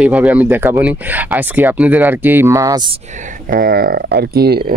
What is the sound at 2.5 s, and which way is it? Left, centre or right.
Speech, right.